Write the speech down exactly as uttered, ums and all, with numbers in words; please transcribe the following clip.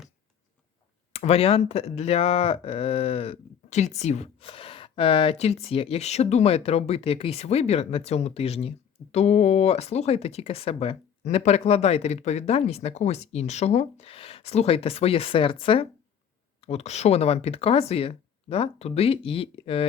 Варіант для е, тільців. Е, тільці, якщо думаєте робити якийсь вибір на цьому тижні, то слухайте тільки себе. Не перекладайте відповідальність на когось іншого. Слухайте своє серце, от що воно вам підказує, да, туди і е,